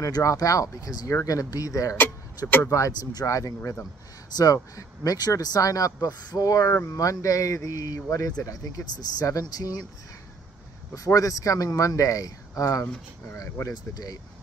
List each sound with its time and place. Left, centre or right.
0.0 s speech: left
2.0 s speech: left
3.1 s speech: left
11.1 s speech: left